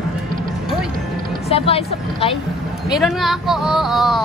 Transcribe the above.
Uy! Isa pa, isa pa. Ay, meron nga ako, oo.